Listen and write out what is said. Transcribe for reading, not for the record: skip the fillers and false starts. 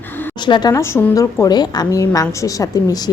মশলাটা না সুন্দর করে আমি ওই মাংসের সাথে মিশিয়ে।